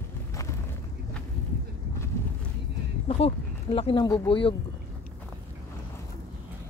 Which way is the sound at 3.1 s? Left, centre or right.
Left.